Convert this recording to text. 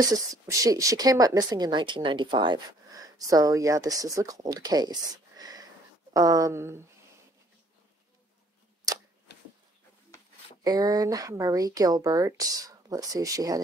She came up missing in 1995. So yeah, this is a cold case. Erin Marie Gilbert. Let's see if she had